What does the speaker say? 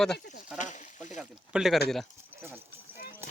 पलटी करतील. पलटी करा तिला.